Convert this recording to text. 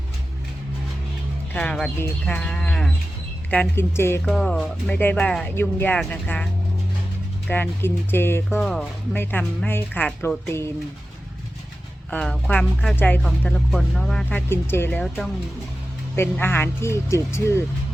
ค่ะสวัสดีค่ะ การกินเจก็ไม่ได้ว่ายุ่งยากนะคะ การกินเจก็ไม่ทำให้ขาดโปรตีน ความเข้าใจของแต่ละคนเนาะว่าถ้ากินเจแล้วต้อง เป็นอาหารที่จืดชืด